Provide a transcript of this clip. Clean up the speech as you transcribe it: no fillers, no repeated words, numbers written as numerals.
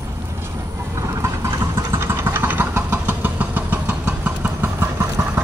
(no speech)